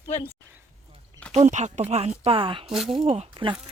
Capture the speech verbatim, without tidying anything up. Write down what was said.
ต้นผักประวานป่า โอ้โหพูนะ